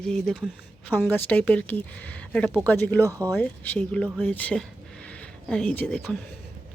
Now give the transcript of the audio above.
এই দেখুন ফাঙ্গাস টাইপের কি একটা পোকা যেগুলো হয় সেইগুলো হয়েছে। আর এই যে দেখুন।